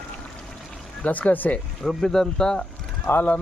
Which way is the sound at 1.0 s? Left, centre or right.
Left.